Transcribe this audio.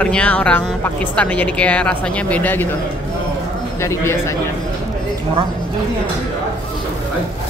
Orang Pakistan ya, jadi kayak rasanya beda gitu dari biasanya. Orang.